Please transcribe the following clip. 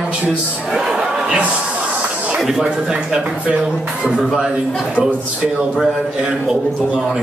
Sandwiches. Yes! We'd like to thank EpicFail for providing both stale bread and old bologna.